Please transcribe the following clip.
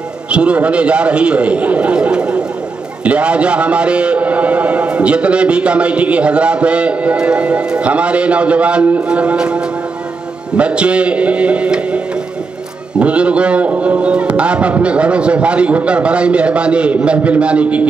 शुरू होने जा रही है। लिहाजा हमारे जितने भी कमेटी के हजरात हैं, हमारे नौजवान बच्चे, बुजुर्गों, आप अपने घरों से फारिग होकर बराए मेहरबानी महफिल में आने की।